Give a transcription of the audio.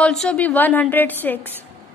Also be 106.